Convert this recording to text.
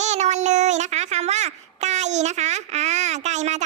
แน่นอนเลยนะคะคำว่าไก่นะคะ ไก่มาจาก